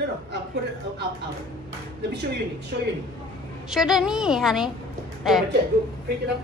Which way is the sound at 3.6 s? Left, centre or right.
Centre.